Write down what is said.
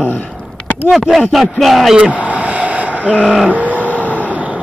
Вот это кайф!